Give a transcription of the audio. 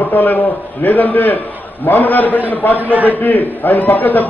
పుట్టాలేమో, లేదంటే మామగారు పెట్టిన పార్టీలో పెట్టి ఆయన పక్క.